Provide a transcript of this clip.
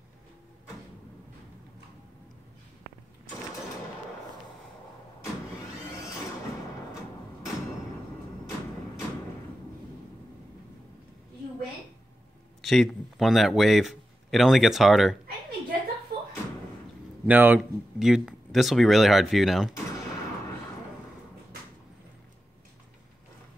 Did you win? She won that wave. It only gets harder. I didn't even get that far. No, you. This will be really hard for you now.